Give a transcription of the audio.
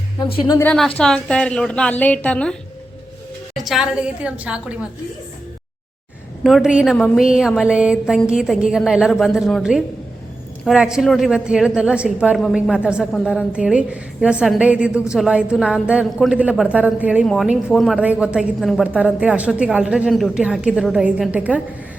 ನಮ್ಮ ಚಿನ್ನೊಂದು ದಿನ ನಾಷ್ಟ ಆಗ್ತಾ ಇರಲಿ ನೋಡ್ರಿ, ನಾ ಅಲ್ಲೇ ಇಟ್ಟಾನ. ಚಾ ರೆಡಿ ಆಗೈತಿ, ನಮ್ಮ ಚಾ ಕುಡಿ ಮತ್ತೆ. ನೋಡ್ರಿ, ನಮ್ಮ ಮಮ್ಮಿ ಆಮೇಲೆ ತಂಗಿ, ತಂಗಿ ಗಂಡ ಎಲ್ಲರೂ ಬಂದ್ರು ನೋಡ್ರಿ. ಅವ್ರು ಆ್ಯಕ್ಚುಲಿ ನೋಡ್ರಿ, ಇವತ್ತು ಹೇಳಿದ್ನಲ್ಲ ಶಿಲ್ಪ ಅವ್ರ ಮಮ್ಮಿಗೆ ಮಾತಾಡ್ಸಕ್ಕೆ ಬಂದಾರ ಅಂತೇಳಿ. ಇವತ್ತು ಸಂಡೇ ಇದ್ದಿದ್ದು ಚಲೋ ಆಯಿತು. ನಾ ಅಂದ ಅನ್ಕೊಂಡಿದ್ದಿಲ್ಲ ಬರ್ತಾರಂತ ಹೇಳಿ. ಮಾರ್ನಿಂಗ್ ಫೋನ್ ಮಾಡಿದಾಗ ಗೊತ್ತಾಗಿತ್ತು ನನಗೆ ಬರ್ತಾರಂತೇಳಿ. ಅಷ್ಟೊತ್ತಿಗೆ ಆಲ್ರೆಡಿ ನಾನು ಡ್ಯೂಟಿ ಹಾಕಿದ್ರು ನೋಡ್ರಿ 5 ಗಂಟೆಗೆ.